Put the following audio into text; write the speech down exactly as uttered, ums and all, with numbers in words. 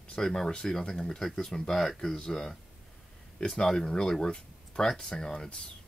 Save my receipt. I think I'm gonna take this one back 'cause uh, it's not even really worth practicing on. It's